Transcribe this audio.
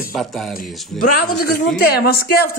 Μπαταρίες, βλέπεις. Μπράβο, την Κοσμοτέ, μας σκέφτεται.